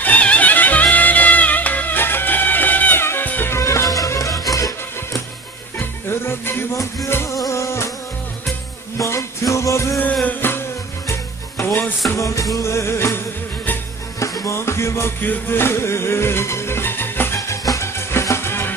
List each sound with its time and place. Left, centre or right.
0.0 s music: left
3.5 s music: left
5.8 s music: left
7.3 s a sound: left
8.9 s music: left
10.2 s music: left
11.1 s music: left
14.5 s music: left
17.5 s music: left